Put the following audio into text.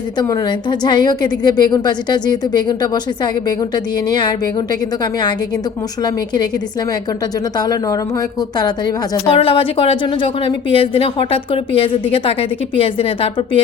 দিতে মনে নাই। তা যাই হোক, এদিক দিয়ে বেগুন ভাজিটা যেহেতু বেগুনটা বসাইছে, আগে বেগুনটা দিয়ে নিয়ে, আর বেগুনটা কিন্তু আমি আগে কিন্তু মশলা মেখে রেখে দিয়েছিলাম 1 ঘন্টার জন্য, তাহলে নরম হয়, খুব তাড়াতাড়ি ভাজা যায়। করলা ভাজি করার জন্য যখন আমি পেঁয়াজ দিলে হঠাৎ করে পেঁয়াজের দিকে তাকাই দেখি পেঁয়াজ দিলে, তারপর পেঁয়াজ।